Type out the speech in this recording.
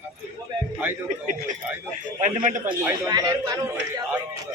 590, 590, 590, 600.